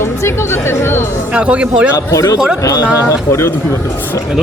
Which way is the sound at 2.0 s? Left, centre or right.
Left.